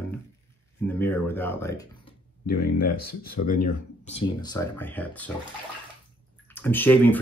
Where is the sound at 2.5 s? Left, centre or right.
Left.